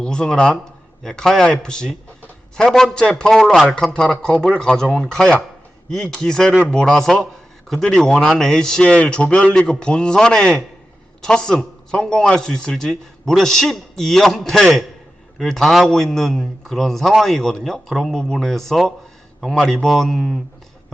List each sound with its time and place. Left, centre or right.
0.0 s a man's voice: centre